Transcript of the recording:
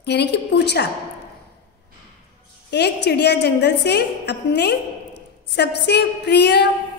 यानी कि पूछा। एक चिड़िया जंगल से अपने सबसे प्रिय।